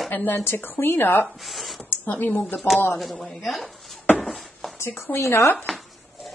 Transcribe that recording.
And then to clean up, let me move the ball out of the way again. To clean up,